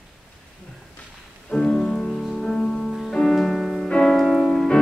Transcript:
(no speech)